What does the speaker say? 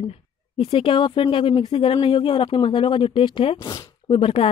इससे क्या होगा फ्रेंड कि आपकी मिक्सी गर्म नहीं होगी और आपके मसालों का जो टेस्ट है वो बरकरार।